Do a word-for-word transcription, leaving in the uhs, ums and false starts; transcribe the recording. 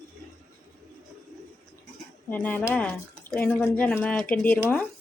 அதனால் இன்னும் கொஞ்சம் நம்ம கிண்டிடுவோம்.